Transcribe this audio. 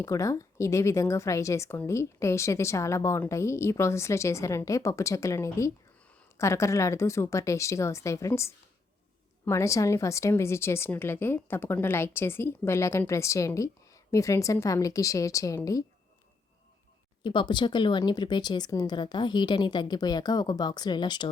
కూడా ఇదే విధంగా ఫ్రై చేసుకోండి. టేస్ట్ అయితే చాలా బాగుంటాయి. ఈ ప్రాసెస్లో చేశారంటే పప్పు చెక్కలు అనేది కరకరలాడుతూ సూపర్ టేస్టీగా వస్తాయి ఫ్రెండ్స్. మన ఛానల్ని first time visit చేసినట్లయితే తప్పకుండా లైక్ చేసి bell icon press చేయండి. మీ ఫ్రెండ్స్ అండ్ ఫ్యామిలీకి షేర్ చేయండి. ఈ పప్పు చెక్కలు అన్నీ ప్రిపేర్ చేసుకున్న తర్వాత హీట్ అనేది తగ్గిపోయాక ఒక బాక్స్లో ఇలా స్టోర్.